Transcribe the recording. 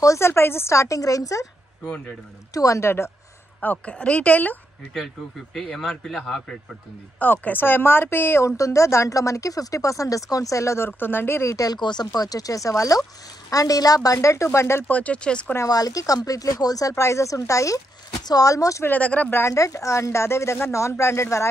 Wholesale price starting range sir? 200 madam. 200. Okay, retail? Retail 250, ఎంఆర్పీలో half rate పడుతుంది. Okay, so MRP ఉంటుందో దాంట్లో మనకి 50% discount సేల్లో దొరుకుతుందండి రీటైల్ కోసం పర్చేస్ చేసే వాళ్ళు. అండ్ ఇలా bundle to bundle purchase చేసుకునే వాళ్ళకి completely wholesale prices ఉంటాయి. సో ఆల్మోస్ట్ వీళ్ళ దగ్గర బ్రాండెడ్ అండ్ అదేవిధంగా నాన్ బ్రాండెడ్.